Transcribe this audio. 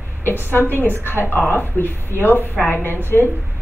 If something is cut off, we feel fragmented.